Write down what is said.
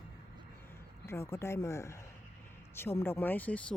เราก็ได้มา ชมดอกไม้ส